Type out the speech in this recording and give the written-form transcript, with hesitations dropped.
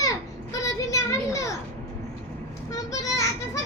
परत हिने हाणलं. परत आता.